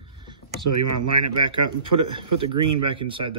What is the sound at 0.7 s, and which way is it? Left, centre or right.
Speech, right.